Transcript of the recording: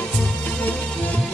(no speech)